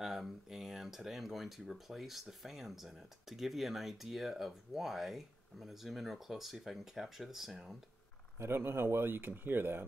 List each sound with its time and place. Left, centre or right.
0.0 s speech: centre
8.4 s speech: right